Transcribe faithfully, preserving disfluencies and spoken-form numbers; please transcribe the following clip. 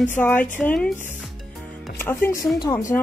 Items. I think sometimes